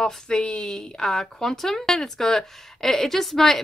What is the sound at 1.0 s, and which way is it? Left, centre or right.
Speech, centre.